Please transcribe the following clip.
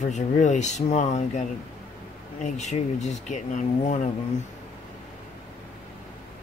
Are really small. You gotta make sure you're just getting on one of them.